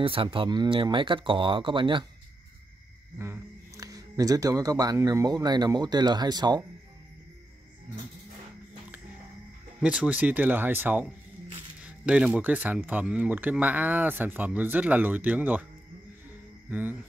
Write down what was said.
Sản phẩm máy cắt cỏ các bạn nhé. Mình giới thiệu với các bạn mẫu này là mẫu TL26 Mitsubishi TL26. Đây là một cái sản phẩm, một cái mã sản phẩm rất là nổi tiếng rồi.